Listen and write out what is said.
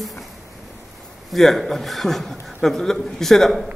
Yeah, you say that.